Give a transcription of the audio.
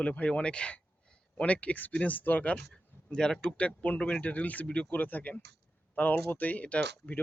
হলে ভাই অনেক অনেক এক্সপিরিয়েন্স দরকার। যারা টুকটাক 15 মিনিটের রিলস ভিডিও করে থাকেন তারা অল্পতেই এটা ভিডিও।